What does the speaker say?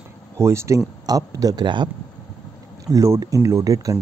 Hoisting up the grab load in loaded condition.